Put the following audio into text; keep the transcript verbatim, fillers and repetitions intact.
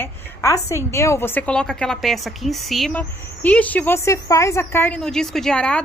Acendeu, você coloca aquela peça aqui em cima. Ixi, você faz a carne no disco de arado.